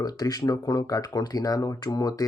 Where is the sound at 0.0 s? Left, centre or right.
Left.